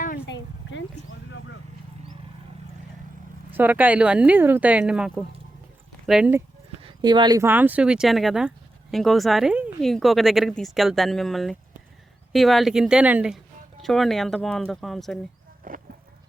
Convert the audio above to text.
ఉంటాయి ఫ్రెండ్స్. సొరకాయలు అన్నీ దొరుకుతాయండి మాకు. రండి. ఇవాళ ఈ ఫార్మ్స్ చూపించాను కదా, ఇంకొకసారి ఇంకొక దగ్గరికి తీసుకెళ్తాను మిమ్మల్ని. ఇవాళకి ఇంతేనండి. చూడండి ఎంత బాగుందో ఫార్మ్స్ అన్నీ.